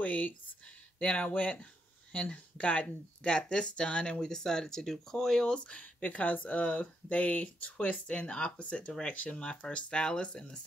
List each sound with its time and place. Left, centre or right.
0.0 s a sound: left
0.9 s speech: left
5.6 s speech: left